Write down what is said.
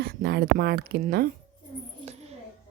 ನಾಡ್ದು ಮಾಡ್ಕಿನ್ನ.